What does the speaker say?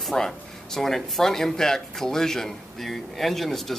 Front. So in a front impact collision, the engine is designed